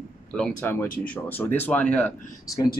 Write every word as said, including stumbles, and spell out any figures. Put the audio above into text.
Long time waiting show. So this one here is going to